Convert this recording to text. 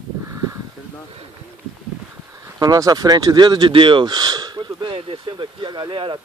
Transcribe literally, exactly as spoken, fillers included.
Na nossa frente, o dedo de Deus. Muito bem, descendo aqui a galera.